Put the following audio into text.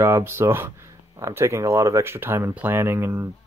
Job, so I'm taking a lot of extra time in planning and